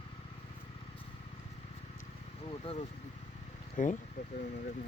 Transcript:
ওটা রসুন। হুম।